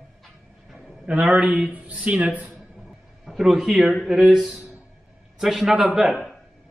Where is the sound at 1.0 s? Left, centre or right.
Centre.